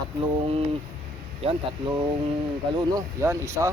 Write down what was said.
Tatlong galon, no? Yan, isa.